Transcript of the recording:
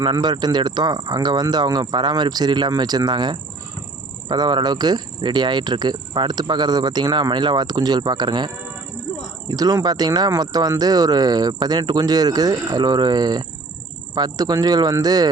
நண்பர்கிட்டேருந்து எடுத்தோம். அங்கே வந்து அவங்க பராமரிப்பு சரியில்லாமல் வச்சுருந்தாங்க. இப்போ தான் ஓரளவுக்கு ரெடி ஆகிட்டுருக்கு. இப்போ அடுத்து பார்க்குறது பார்த்திங்கன்னா மணிலா வாத்து குஞ்சுகள் பார்க்குறேங்க. இதிலும் பார்த்திங்கன்னா மொத்தம் வந்து ஒரு 18 குஞ்சு இருக்குது. அதில் ஒரு 10 குஞ்சுகள் வந்து.